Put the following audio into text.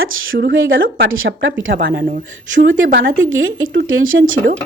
আজ শুরু হয়ে গেল পাটিসাপটা পিঠা বানানোর। শুরুতে বানাতে গিয়ে একটু টেনশন ছিল।